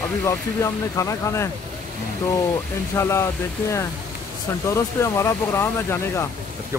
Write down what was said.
अभी वापसी भी हमने खाना खाना है, तो इंशाल्लाह देखते हैं। सेंटोरस पे हमारा प्रोग्राम है जाने का। इसके।